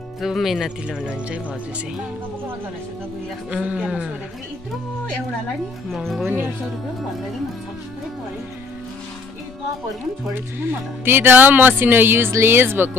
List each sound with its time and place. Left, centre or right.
0.2 s speech: centre
3.4 s speech: centre
5.9 s speech: centre
10.6 s speech: right